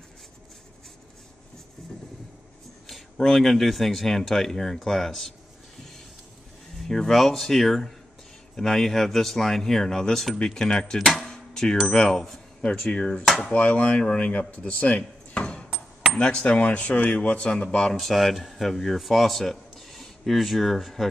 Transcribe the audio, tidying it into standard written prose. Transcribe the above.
We're only going to do things hand tight here in class. Your valve's here, and now you have this line here. Now this would be connected to your valve, or to your supply line running up to the sink. Next, I want to show you what's on the bottom side of your faucet. Here's your